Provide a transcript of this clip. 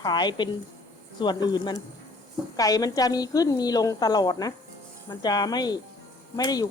ขายเป็นส่วนอื่นมัน ไก่มันจะมีขึ้นมีลงตลอดนะ มันจะไม่ได้อยู่